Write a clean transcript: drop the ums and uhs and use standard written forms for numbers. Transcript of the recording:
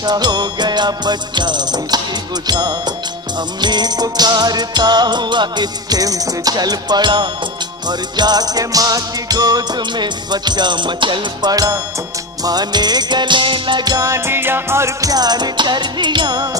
हो गया बच्चा भी जी उठा। अम्मी पुकारता हुआ इस सिमत चल पड़ा और जाके माँ की गोद में बच्चा मचल पड़ा। माँ ने गले लगा लिया और प्यार कर लिया।